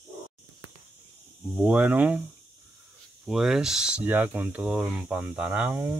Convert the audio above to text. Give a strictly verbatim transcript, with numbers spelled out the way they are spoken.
Bueno, pues ya con todo empantanado.